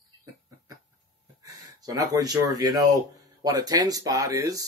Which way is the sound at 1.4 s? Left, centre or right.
Centre.